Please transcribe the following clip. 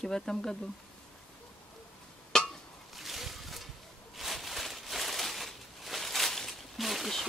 В этом году. Вот еще.